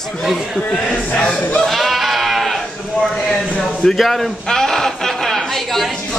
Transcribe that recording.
You got him? I got it.